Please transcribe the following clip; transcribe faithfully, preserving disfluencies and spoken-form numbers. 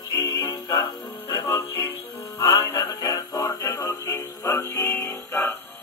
She's got dimple cheeks. I never cared for dimple cheeks, but she's got.